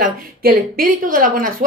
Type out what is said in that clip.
Que el espíritu de la buena suerte.